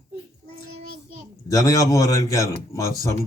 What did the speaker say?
జనగామ వారు అడిగారు మా.